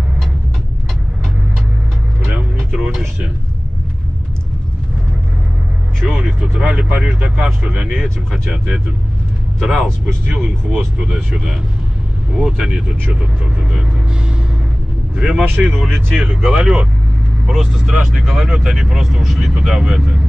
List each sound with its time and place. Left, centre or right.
6.2 s speech: right
9.6 s speech: centre
10.3 s speech: centre
12.4 s speech: centre
15.1 s speech: centre
16.2 s speech: right
17.5 s speech: centre